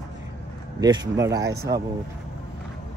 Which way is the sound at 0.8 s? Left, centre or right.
Centre.